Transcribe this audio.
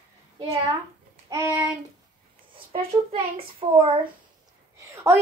Yeah, and special thanks for... Oh,